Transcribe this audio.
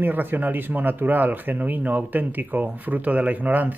Irracionalismo natural, genuino, auténtico, fruto de la ignorancia.